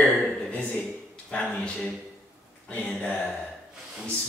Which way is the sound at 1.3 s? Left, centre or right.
Centre.